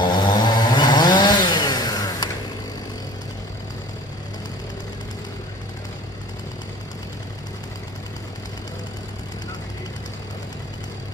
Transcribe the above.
(no speech)